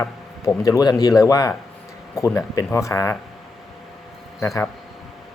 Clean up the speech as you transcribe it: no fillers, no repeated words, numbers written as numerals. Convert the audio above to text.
ผมจะรู้ทันทีเลยว่า คุณเป็นพ่อค้า นะครับ